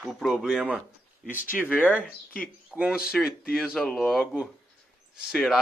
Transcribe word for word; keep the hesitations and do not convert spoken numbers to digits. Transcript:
o problema estiver, que com certeza logo será.